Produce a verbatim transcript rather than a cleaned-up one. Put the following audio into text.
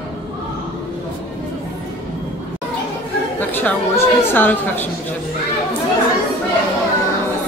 Tak się łoś, sary tak się.